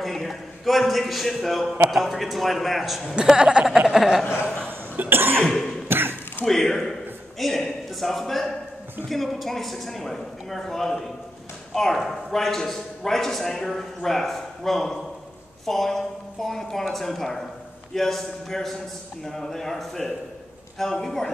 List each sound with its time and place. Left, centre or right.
0.0 s a man's voice: centre
3.2 s speech: centre
5.1 s cough: right
6.4 s a man's voice: centre